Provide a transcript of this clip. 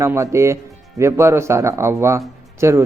માટે વેપારો સારા આવવા જરૂરી.